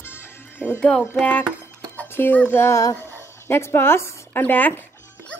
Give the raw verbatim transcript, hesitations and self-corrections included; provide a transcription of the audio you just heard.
Here we go, back to the next boss. I'm back.